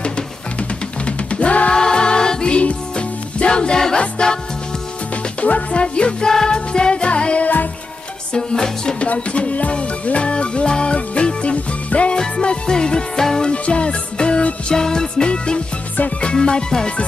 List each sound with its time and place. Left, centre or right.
0.6 s music: left
1.8 s music: centre
2.5 s music: left
5.4 s music: left
8.3 s music: centre
9.0 s music: left; by 13.5 s centre
13.5 s music: left